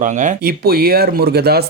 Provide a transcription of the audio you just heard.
இப்போ ஏஆர் முருகதாஸ்.